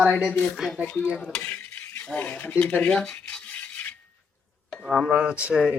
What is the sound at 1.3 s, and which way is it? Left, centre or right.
Cutlery, left.